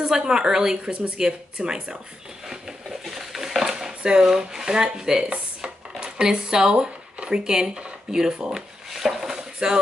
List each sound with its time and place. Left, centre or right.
0.0 s speech: centre
0.8 s speech: right
2.4 s a sound: centre